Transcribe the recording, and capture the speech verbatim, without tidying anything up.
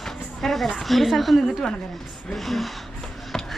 തരാം തരാം, ഒരു സ്ഥലത്ത് നിന്നിട്ട് വേണം തരാൻ.